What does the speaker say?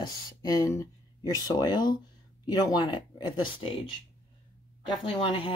in your soil. You don't want it at this stage. Definitely want to